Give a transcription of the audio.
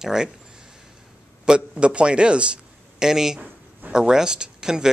All right? But the point is, any arrest, conviction,